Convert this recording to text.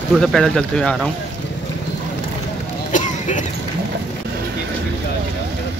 थोड़ा सा पैदल चलते हुए आ रहा हूँ।